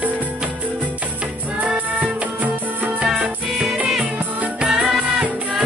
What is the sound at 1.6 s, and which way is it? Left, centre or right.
Music, right.